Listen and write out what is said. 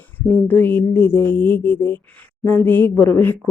ನಿನ್ನದು ಇಲ್ಲಿದೆ, ಹೀಗಿದೆ, ನಂದು ಈಗ ಬರಬೇಕು.